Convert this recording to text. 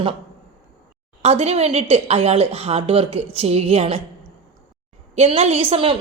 അതിനു വേണ്ടിയിട്ട് അയാൾ ഹാർഡ് വർക്ക് ചെയ്യുകയാണ്. എന്നാൽ ഈ സമയം